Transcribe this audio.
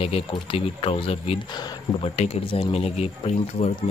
Kurti with trouser with दुपट्टे के design मिलेंगे, प्रिंट वर्क।